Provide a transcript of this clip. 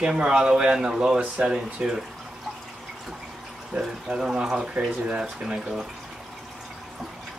Skimmer all the way on the lowest setting too. I don't know how crazy that's gonna go.